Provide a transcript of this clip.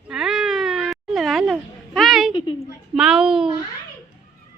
हा, आलं आलं. हाय माऊ.